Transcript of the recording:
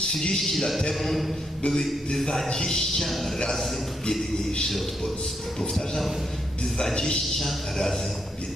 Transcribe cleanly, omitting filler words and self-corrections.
30 lat temu były 20 razy biedniejsze od Polski. Powtarzam, 20 razy biedniejsze.